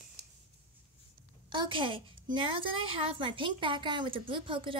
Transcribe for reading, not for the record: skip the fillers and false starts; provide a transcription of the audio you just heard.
Okay, now that I have my pink background with the blue polka